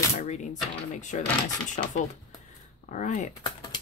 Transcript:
My readings, I want to make sure they're nice and shuffled. All right.